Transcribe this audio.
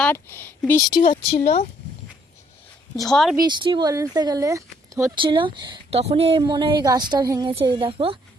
আর বৃষ্টি হচ্ছিল, ঝড় বৃষ্টি বলতে গেলে হচ্ছিল, তখনই মনে হয় এই গাছটা ভেঙেছে। এই দেখো।